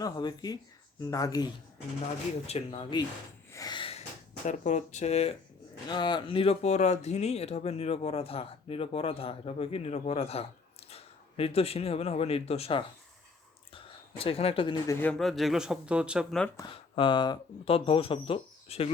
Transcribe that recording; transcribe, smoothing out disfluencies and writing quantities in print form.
হবে কি নাগী, নাগী হচ্ছে নাগী। তারপর হচ্ছে নিরপরাধিনী, এটা হবে নিরপরাধা, নিরপরাধা, এটা হবে কি নিরপরাধা। নির্দোষিনী হবে না, হবে নির্দোষা। আচ্ছা, এখানে একটা জিনিস দেখি আমরা, যেগুলো শব্দ হচ্ছে আপনার তদ্ভব শব্দ, সেগুলো।